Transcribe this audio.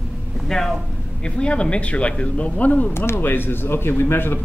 Now, if we have a mixture like this, well, one of the ways is, okay, we measure the